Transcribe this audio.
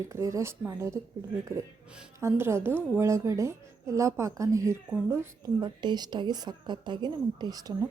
Rest ಮಾಡೋದಕ್ಕೆ ಬಿಡ್ಬೇಕು ರೀ. ಅಂದ್ರೆ ಅದು ಒಳಗಡೆ ಎಲ್ಲ ಪಾಕನ ಹೀರ್ಕೊಂಡು ತುಂಬ ಟೇಸ್ಟಾಗಿ ಸಖತ್ತಾಗಿ ನಮ್ಗೆ ಟೇಸ್ಟನ್ನು.